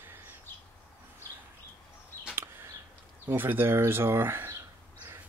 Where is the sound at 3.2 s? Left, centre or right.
Right.